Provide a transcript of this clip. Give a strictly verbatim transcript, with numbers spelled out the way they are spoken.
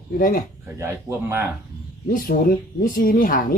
อยู่ไหนเนี่ย ขยายความมา มีศูนย์มีสี่มีห้ามี